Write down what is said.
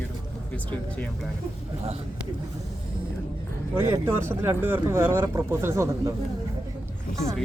List ചെയ്യാൻ plan. ഒരു 8 വർഷത്തിൽ രണ്ടുപേർക്കും വേറെ വേറെ പ്രപ്പോസൽസ് വന്നിട്ടുണ്ടോ?